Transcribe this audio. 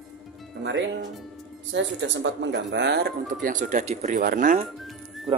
Kemarin saya sudah sempat menggambar untuk yang sudah diberi warna. Kurang.